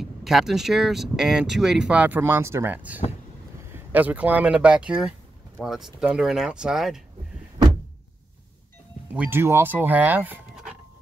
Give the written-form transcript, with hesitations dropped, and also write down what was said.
Captain's chairs and $285 for monster mats. As we climb in the back here, while it's thundering outside, we do also have